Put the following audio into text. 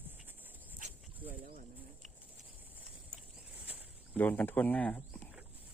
โดนกันทั่วหน้าครับ